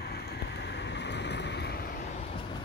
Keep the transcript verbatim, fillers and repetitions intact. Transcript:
(no speech)